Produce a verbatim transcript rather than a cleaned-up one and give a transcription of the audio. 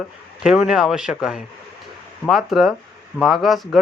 ठेवणे आवश्यक आहे. मात्र मागास गट.